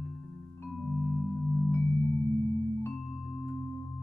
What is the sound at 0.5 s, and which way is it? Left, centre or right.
Music, left.